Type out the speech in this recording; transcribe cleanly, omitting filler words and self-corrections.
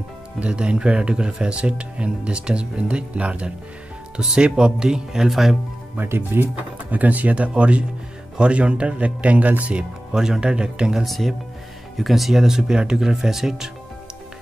The inferior articular facet and distance in the larger. The shape of the L5 vertebrae, you can see the horizontal rectangle shape. Horizontal rectangle shape. You can see the superior articular facet.